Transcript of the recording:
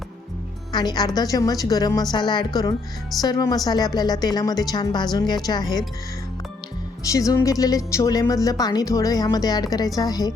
आणि अर्धा चम्मच गरम मसाला ॲड करून सर्व मसाले आपल्याला तेलामध्ये छान भाजून घ्यायचे आहेत. शिजवून घेतलेले छोलेमधलं पाणी थोडं ह्यामध्ये ॲड करायचं आहे.